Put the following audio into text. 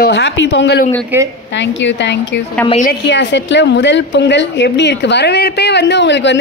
Happy Pongal உங்களுக்கு. Thank you, thank you. நம்ம இலக்கியா செட்ல முதல் பொங்கல் எப்படி இருக்கு? வரவேற்பே வந்து உங்களுக்கு வந்து.